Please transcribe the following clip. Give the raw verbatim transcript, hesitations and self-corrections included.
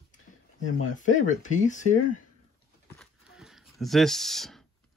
And my favorite piece here is this.